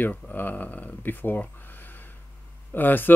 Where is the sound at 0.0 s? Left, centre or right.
Left.